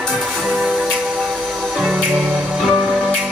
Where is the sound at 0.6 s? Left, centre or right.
Right.